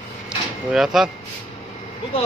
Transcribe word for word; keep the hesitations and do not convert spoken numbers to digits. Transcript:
Atan.